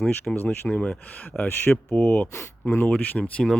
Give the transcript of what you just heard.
Знижками значними, ще по минулорічним цінам.